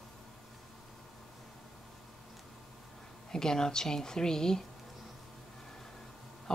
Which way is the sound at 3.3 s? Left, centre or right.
Centre.